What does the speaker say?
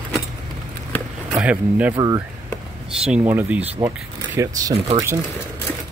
I have never seen one of these Luck kits in person.